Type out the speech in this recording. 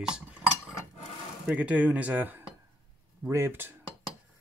Brigadoon is a ribbed